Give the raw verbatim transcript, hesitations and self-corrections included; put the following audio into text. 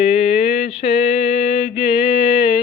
এসে।